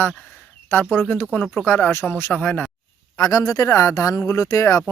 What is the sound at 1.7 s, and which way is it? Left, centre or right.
Speech, left.